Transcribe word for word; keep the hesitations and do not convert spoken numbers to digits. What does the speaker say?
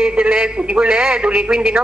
delle, di quelle eduli, quindi non